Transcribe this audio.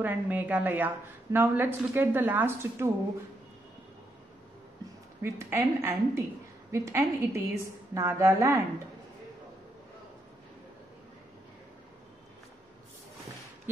And Meghalaya. Now let's look at the last two with N and T. With N it is Nagaland.